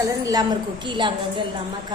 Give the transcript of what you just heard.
இல்லாமல் இருக்கும், கீழே அங்கங்கே இல்லாமல்.